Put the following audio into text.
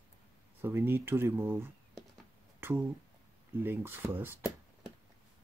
So we need to remove two links first.